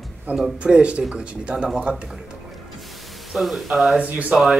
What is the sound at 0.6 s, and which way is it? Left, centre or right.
Speech, right.